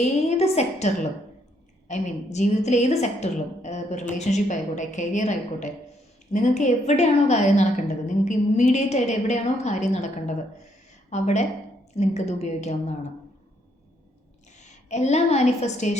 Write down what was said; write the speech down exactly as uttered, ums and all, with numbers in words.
ഏത് സെക്ടറിലും, I mean ജീവിതത്തിലെ ഏത് സെക്ടറിലും, ഇപ്പോൾ റിലേഷൻഷിപ്പ് ആയിക്കോട്ടെ, കരിയർ ആയിക്കോട്ടെ, നിങ്ങൾക്ക് എവിടെയാണോ കാര്യം നടക്കേണ്ടത്, നിങ്ങൾക്ക് ഇമ്മീഡിയറ്റ് ആയിട്ട് എവിടെയാണോ കാര്യം നടക്കേണ്ടത്, അവിടെ നിങ്ങൾക്കത് ഉപയോഗിക്കാവുന്നതാണ്. എല്ലാ മാനിഫെസ്റ്റേഷനും.